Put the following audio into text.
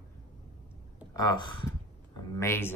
Ugh, amazing.